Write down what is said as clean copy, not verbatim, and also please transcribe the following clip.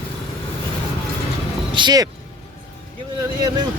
10.